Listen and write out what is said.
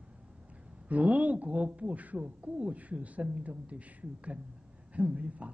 如果不说过去生中的宿根，没法。